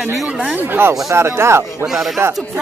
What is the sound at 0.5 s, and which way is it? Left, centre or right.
Speech, right.